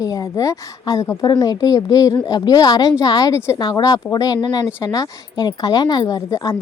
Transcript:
முடியாது. அதுக்கப்புறமேட்டு எப்படியோ அரேஞ்ச் ஆகிடுச்சு. நான் கூட அப்போ கூட என்ன நினச்சேன்னா, எனக்கு கல்யாண நாள் வருது, அந்த.